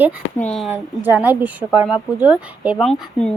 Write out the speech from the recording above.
জানাই বিশ্বকর্মা পুজোর এবং।